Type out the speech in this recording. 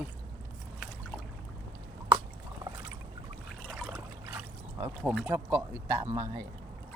หอยขมชอบเกาะอยู่ตามไม้